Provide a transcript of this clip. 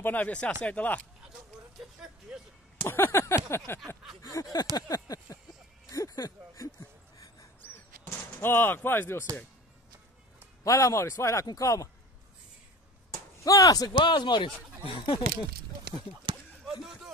Pra nós ver se acerta lá. Ó, quase deu certo. Vai lá, Maurício, vai lá, com calma. Nossa, quase, Maurício. Ô, Dudu.